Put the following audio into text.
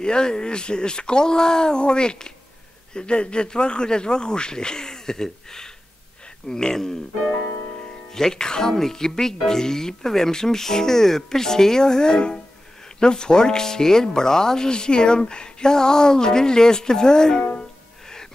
Ja, skål da, Håvik. Dette var koselig. Men jeg kan ikke begripe hvem som kjøper Se og Hør. Når folk ser bladet, så sier de: 'Jeg har aldri lest det før'.